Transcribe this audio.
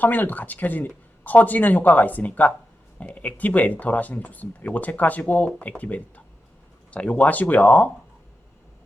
터미널도 같이 커지는 효과가 있으니까 Active Editor로 하시는 게 좋습니다. 요거 체크하시고 Active Editor. 자, 요거 하시고요.